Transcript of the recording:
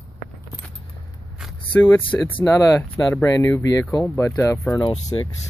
So it's not a brand new vehicle, but for an 06,